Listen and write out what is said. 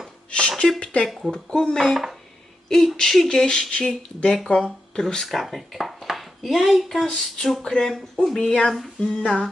Szczyptę kurkumy i 30 deko truskawek. Jajka z cukrem ubijam na